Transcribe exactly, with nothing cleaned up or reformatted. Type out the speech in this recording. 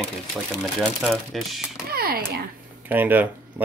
It's like a magenta-ish. Yeah, yeah. Kinda.